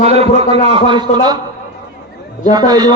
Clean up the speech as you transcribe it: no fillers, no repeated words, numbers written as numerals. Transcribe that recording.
సాదరపూర్వకంగా ఆహ్వానిస్తున్నాం. జత.